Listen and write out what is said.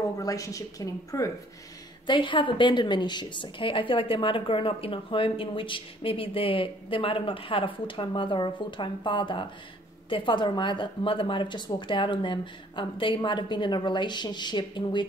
Relationship can improve. They have abandonment issues, okay? I feel like they might have grown up in a home in which maybe they might have not had a full-time mother or a full-time father. Their father or mother might have just walked out on them. They might have been in a relationship in which